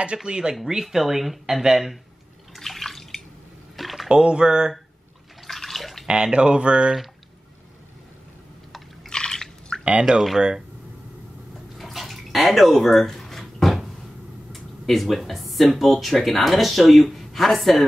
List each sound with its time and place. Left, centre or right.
0.2 s speech: centre
2.5 s bathtub: centre
3.7 s a sound: centre
4.1 s speech: right
5.5 s bathtub: centre
6.0 s speech: right
9.1 s a sound: centre
10.1 s speech: right
11.8 s bathtub: centre
14.5 s speech: centre